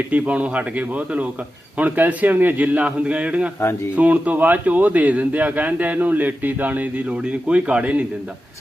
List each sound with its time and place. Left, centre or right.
0.1 s a man's voice: centre